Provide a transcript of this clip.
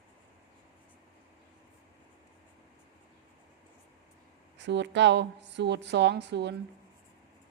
สูตรเก่าสูตร20